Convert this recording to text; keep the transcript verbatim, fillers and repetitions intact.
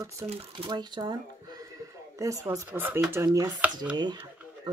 Put some white on. This was supposed to be done yesterday.